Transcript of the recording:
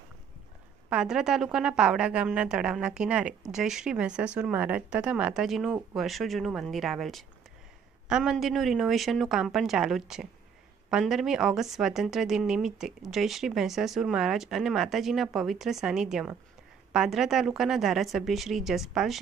પાદરા તાલુકાના પાવડા ગામના તળાવના કિનારે જય શ્રી ભેંસાસુર મહારાજ તથા માતાજીનું વર્ષો જૂનું મંદિર આવેલ છે. આ મંદિરનું રિનોવેશનનું કામ પણ ચાલુ જ છે. 15મી ઓગસ્ટ સ્વાતંત્ર્ય દિન નિમિત્તે જય શ્રી ભેંસાસુર મહારાજ અને માતાજીના પવિત્ર સાનિધ્યમાં પાદરા તાલુકાના ધારાસભ્ય શ્રી જસપાલસિંહ.